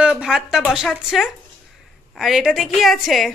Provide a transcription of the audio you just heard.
ভাতটা বসাচ্ছে। আর এটাতে কি আছে?